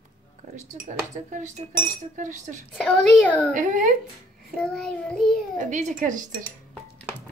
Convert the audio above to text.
Karıştır, karıştır, karıştır, karıştır, karıştır. Oluyor. Evet. Slime oluyor. Hadi iyice karıştır.